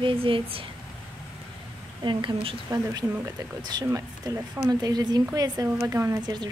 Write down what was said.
Wiedzieć. Ręka mi już odpada, już nie mogę tego trzymać z telefonu, także dziękuję za uwagę, mam nadzieję, że